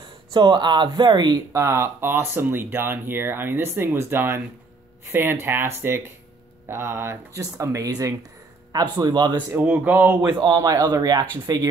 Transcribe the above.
So very awesomely done here. I mean, this thing was done fantastic. Just amazing. Absolutely love this. It will go with all my other reaction figures.